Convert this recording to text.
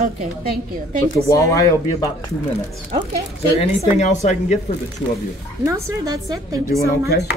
Okay, thank you. Thank you, But the sir. Walleye will be about 2 minutes. Okay. Is there anything else I can get for the two of you? No, sir, that's it. Thank you so much.